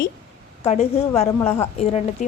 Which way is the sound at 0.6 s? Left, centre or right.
Left.